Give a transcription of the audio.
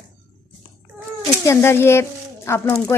इसके अंदर ये आप लोगों को।